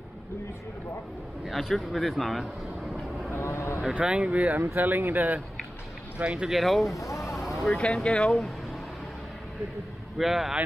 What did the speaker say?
I shoot with this now. Yeah? I'm telling the trying to get home. We can't get home. We are. I